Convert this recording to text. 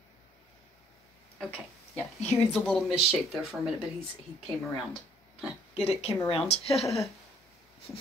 Okay, yeah, he was a little misshaped there for a minute, but he came around. Get it? Came around.